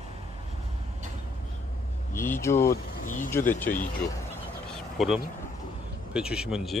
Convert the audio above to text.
2주 됐죠. 2주. 보름 배추 심은 지.